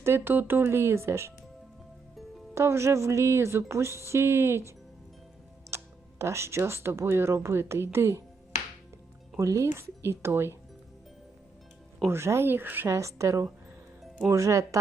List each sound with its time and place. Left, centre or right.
0.0 s speech: right
2.6 s speech: right
5.7 s speech: right
9.4 s speech: right
12.0 s speech: right
12.9 s speech: right